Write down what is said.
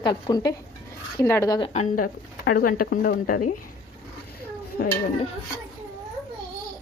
కలుపుకుంటే కింద అడుగు అంటకుండా ఉంటుంది. సో ఇవ్వండి.